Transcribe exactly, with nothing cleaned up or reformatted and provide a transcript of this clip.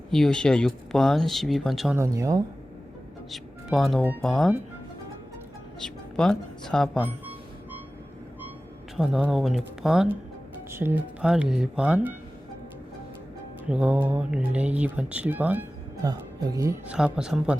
이오시아 육 번, 십이 번 전원이요. 십 번, 오 번, 십 번, 사 번, 전원 오 번, 육 번, 칠, 팔, 일 번, 그리고 릴레이 이 번, 칠 번, 아, 여기 사 번, 삼 번.